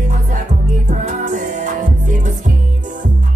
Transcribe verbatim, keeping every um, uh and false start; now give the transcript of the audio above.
Mo sa akong i-promise. It was.